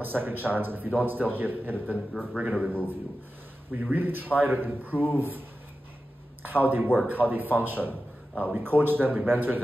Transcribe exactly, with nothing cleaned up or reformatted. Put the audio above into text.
A second chance, and if you don't still hit, hit it, then we're, we're gonna remove you. We really try to improve how they work, how they function. Uh, we coach them, we mentor them.